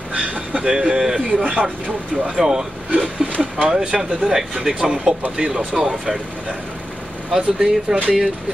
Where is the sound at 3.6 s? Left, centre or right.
Right.